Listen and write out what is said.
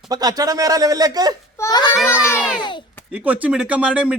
അപ്പൊ കച്ചവടം വേറെ ലെവലിലേക്ക്. ഈ കൊച്ചു മിടുക്കന്മാരുടെ.